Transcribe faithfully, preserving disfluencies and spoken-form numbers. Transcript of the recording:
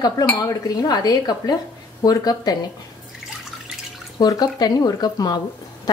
கப்பில் மாவு எடுக்கிறீங்களோ அதே கப்பில் ஒரு கப் தண்ணி, ஒரு கப் தண்ணி, ஒரு கப் மாவு.